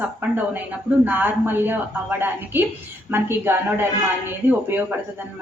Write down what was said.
Up and down అయినప్పుడు నార్మల్గా అవ్వడానికి మనకి గానోడర్మా అనేది ఉపయోగపడుతుంది.